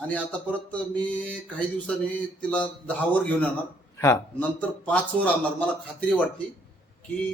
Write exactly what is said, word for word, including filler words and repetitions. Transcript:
आणि आता परत मी काही दिवसांनी तिला दहावर घेऊन येणार, हा. नंतर पाचवर आणणार. मला खात्री वाटते की.